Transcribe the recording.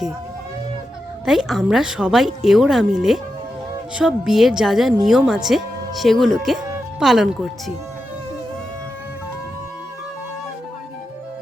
তাই আমরা সবাই এওরা মিলে সব বিয়ের যা যা নিয়ম আছে সেগুলোকে পালন করছি।